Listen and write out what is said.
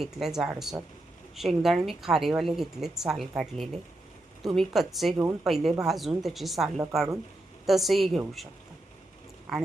घेतलं आहे जाडसर. शेंगदाणे मी खारेवाले घेतलेत, साल काढलेले. तुम्ही कच्चे घेऊन पहिले भाजून त्याची सालं काढून तसेही घेऊ शकता. आणि.